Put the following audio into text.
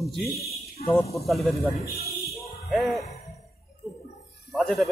শুনছি জগৎপুর কালীবাড়ি বাড়ি। খুব বাজে।